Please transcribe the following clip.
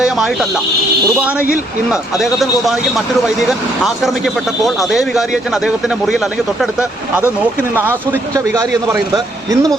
വിധേയമായിട്ടല്ല. കുർബാനയിൽ ഇന്ന് അദ്ദേഹത്തിന് കുർബാനയിൽ മറ്റൊരു വൈദികൻ ആക്രമിക്കപ്പെട്ടപ്പോൾ അതേ വികാരിയച്ഛൻ അദ്ദേഹത്തിന്റെ മുറിയിൽ അല്ലെങ്കിൽ തൊട്ടടുത്ത് അത് നോക്കി നിന്ന് ആസ്വദിച്ച വികാരി എന്ന് പറയുന്നത് ഇന്ന് മുതൽ.